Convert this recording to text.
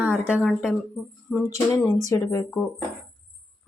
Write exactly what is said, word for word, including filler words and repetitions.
ಅರ್ಧ ಗಂಟೆ ಮುಂಚೆನೇ ನೆನೆಸಿಡಬೇಕು.